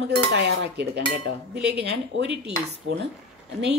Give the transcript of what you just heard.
നമുക്കിത് തയ്യാറാക്കിയെടുക്കാം കേട്ടോ. ഇതിലേക്ക് ഞാൻ 1 ടീസ്പൂണ് നെയ്യ്.